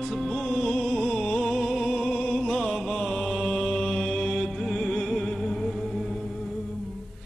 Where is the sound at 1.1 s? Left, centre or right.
Centre.